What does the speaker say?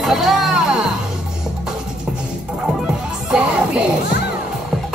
가자! Savage.